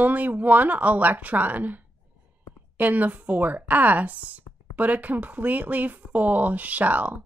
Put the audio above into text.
Only one electron in the 4s, but a completely full shell.